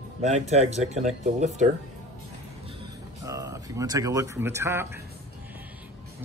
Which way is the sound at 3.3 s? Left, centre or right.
Centre.